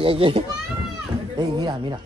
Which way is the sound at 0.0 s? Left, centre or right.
Centre.